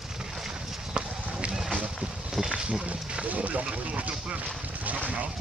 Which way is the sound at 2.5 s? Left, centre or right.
Right.